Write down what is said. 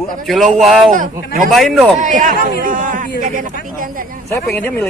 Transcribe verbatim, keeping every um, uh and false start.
Cilo wow, nyobain dong. Ya, jadi anak ketiga enggak, jangan. Saya pengennya milih.